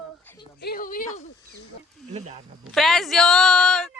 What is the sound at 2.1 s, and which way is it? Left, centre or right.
Speech, centre.